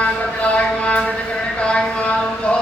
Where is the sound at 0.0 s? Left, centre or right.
Centre.